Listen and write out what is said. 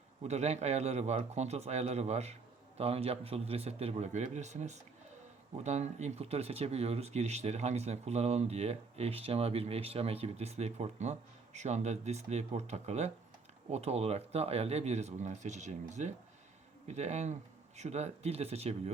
Burada renk ayarları var, kontrast ayarları var. Daha önce yapmış olduğunuz resetleri burada görebilirsiniz. Buradan inputları seçebiliyoruz. Girişleri hangisini kullanalım diye. HDMI 1 mi, HDMI 2 mi, DisplayPort mu? Şu anda DisplayPort takılı. Auto olarak da ayarlayabiliriz bunları seçeceğimizi. Bir de en şu da dil de seçebiliyoruz.